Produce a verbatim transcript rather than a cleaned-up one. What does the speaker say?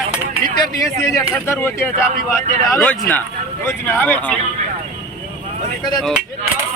સિત્તેર થી એસી હજાર શ્રદ્ધાળુ અત્યારે ચા પીવા અત્યારે આવે છે. રોજના? રોજના આવે છે. પછી કદાચ.